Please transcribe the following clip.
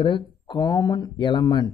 Common element.